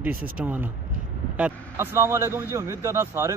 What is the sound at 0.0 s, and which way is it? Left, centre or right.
A man's voice, centre.